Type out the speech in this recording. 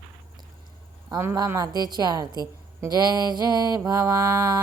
अंबा मातेची आरती. जय जय भवानी.